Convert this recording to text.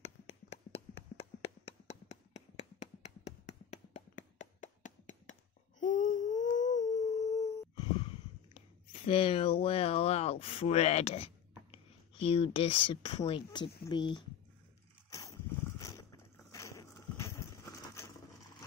Farewell, Alfred. You disappointed me.